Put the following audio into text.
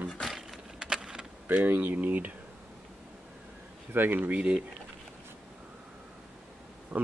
Bearing you need. See if I can read it. I'm